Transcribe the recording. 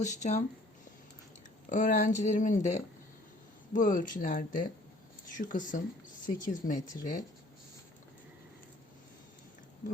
Çalışacağım. Öğrencilerimin de bu ölçülerde şu kısım 8 metre.